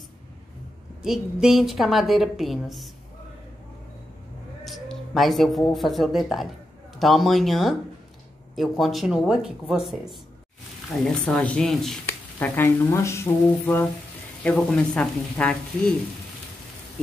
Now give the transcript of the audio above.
Idêntica à madeira pinus. Mas eu vou fazer o detalhe. Então, amanhã eu continuo aqui com vocês. Olha só, gente, tá caindo uma chuva. Eu vou começar a pintar aqui.